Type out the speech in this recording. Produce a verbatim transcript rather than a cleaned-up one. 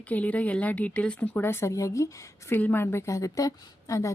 ಕೇಳಿರೋ ಎಲ್ಲ ಡೀಟೇಲ್ಸ್ನು ಕೂಡ ಸರಿಯಾಗಿ ಫಿಲ್ ಮಾಡಬೇಕಾಗುತ್ತೆ. ಅದಾದ.